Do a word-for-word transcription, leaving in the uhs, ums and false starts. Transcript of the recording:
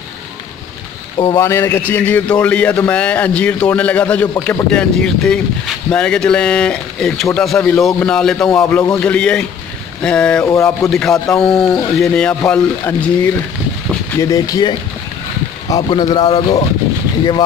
वो वानिया ने कच्ची अंजीर तोड़ ली है, तो मैं अंजीर तोड़ने लगा था जो पक्के पक्के अंजीर थे। मैंने कहा चलें एक छोटा सा व्लॉग बना लेता हूँ आप लोगों के लिए और आपको दिखाता हूँ ये नया फल अंजीर। ये देखिए, आपको नज़र आ रहा होगा ये।